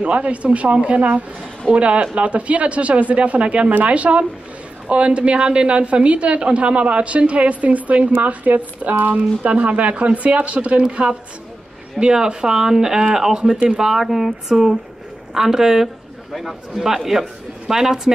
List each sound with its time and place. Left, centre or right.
0.0 s a woman's voice: right
7.1 s speech: right
10.8 s a woman's voice: right; by 14.0 s centre
14.0 s a sound: centre
14.5 s a man's voice: right